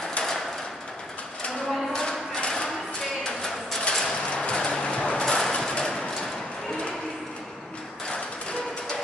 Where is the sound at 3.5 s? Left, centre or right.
Centre.